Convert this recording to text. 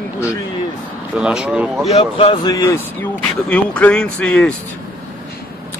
Ингуши есть. Это наша группа. И абхазы есть, и украинцы есть.